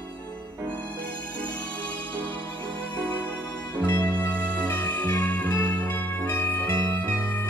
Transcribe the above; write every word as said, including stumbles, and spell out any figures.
(no speech)